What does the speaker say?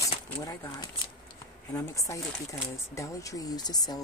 What I got, and I'm excited because Dollar Tree used to sell